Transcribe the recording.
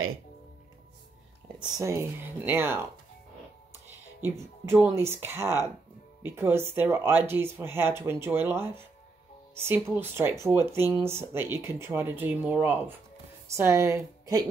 Let's see. Now, you've drawn this card because there are ideas for how to enjoy life. Simple, straightforward things that you can try to do more of. So keep